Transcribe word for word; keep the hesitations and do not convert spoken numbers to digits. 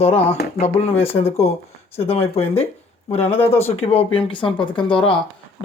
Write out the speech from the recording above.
ద్వారా డబ్బులను వేసేందుకు సిద్ధమైపోయింది. మరి అన్నదాత సుఖీభవ పిఎం కిసాన్ పథకం ద్వారా.